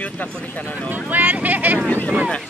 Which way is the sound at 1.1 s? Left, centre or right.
Right.